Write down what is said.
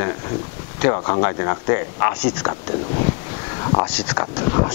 手は考えてなくて足使ってんの。足使ってるの。